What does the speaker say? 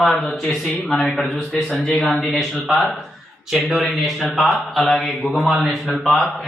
వచ్చేసి మనం ఇక్కడ చూస్తే Sanjay Gandhi national park, Chandoli national park, అలాగే గుగమాల్ నేషనల్ పార్క్.